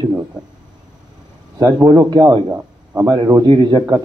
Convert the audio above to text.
नहीं होता। सच बोलो क्या होएगा हमारे रोजी रिजक का।